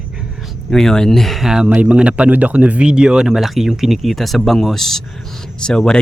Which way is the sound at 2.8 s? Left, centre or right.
Centre.